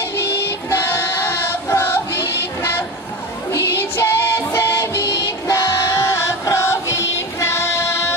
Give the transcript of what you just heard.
Вікна, про вікна, і чесе вікна, про вікна.